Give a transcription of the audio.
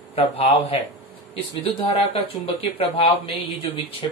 प्रभाव है। इस विद्युत धारा का चुंबकीय प्रभाव में ये जो